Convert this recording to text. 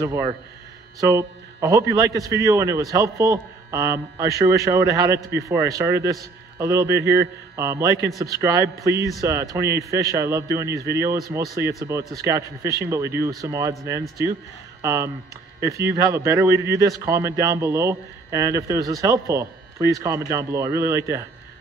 Reservoir. So I hope you liked this video and it was helpful. I sure wish I would have had it before I started this a little bit here. Like and subscribe, please. 28 Fish, I love doing these videos. Mostly it's about Saskatchewan fishing, but we do some odds and ends too. If you have a better way to do this, comment down below. And if this was helpful, please comment down below. I really like to